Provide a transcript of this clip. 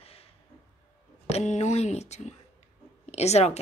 Annoy me too much. Is that okay?